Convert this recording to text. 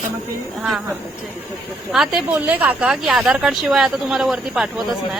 हा, ते बोलले काका की आधार कार्ड शिवाय आता तुम्हाला वरती पाठवतच नाही.